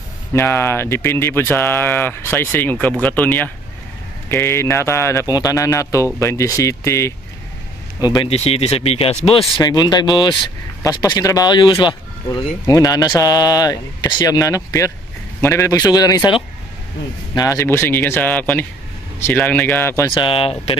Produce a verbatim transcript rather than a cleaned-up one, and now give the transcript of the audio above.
Na depende pud sa sizing ug kabugaton niya. Kay nata napangutanan nato twenty city o twenty city sa pikas. Boss, may buntag boss. Paspas kin trabaho niyo boss ba? O lagi. Oh, nana sa kasiyam na no, pier. Mo na pagsugod ang isa no? Hmm. Na si Busing gikan sa kuan ni. Silang nagakuan sa.